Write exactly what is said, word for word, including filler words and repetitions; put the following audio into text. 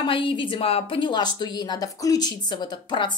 Мои, видимо, поняла, что ей надо включиться в этот процесс.